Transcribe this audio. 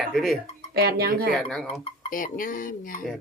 ดอยู่ดิ แปดหยังค่ะ แปดหยังเอา แปดงามงาม แปด